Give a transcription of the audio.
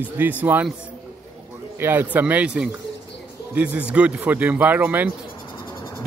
These ones, yeah, it's amazing. This is good for the environment.